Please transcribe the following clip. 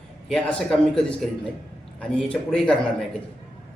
हे असं काम मी कधीच करीत नाही आणि याच्या पुढेही करणार नाही कधी.